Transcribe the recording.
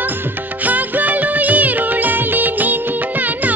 ಹಗಲು ಇರುಳಲಿ ನಿನ್ನ.